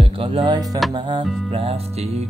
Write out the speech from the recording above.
Life من رفتی.